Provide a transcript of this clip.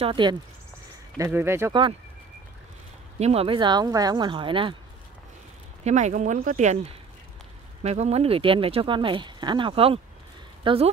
Cho tiền để gửi về cho con. Nhưng mà bây giờ ông về ông còn hỏi là thế mày có muốn có tiền, mày có muốn gửi tiền về cho con mày ăn học không? Tao giúp.